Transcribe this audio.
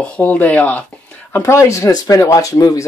Whole day off. I'm probably just going to spend it watching movies.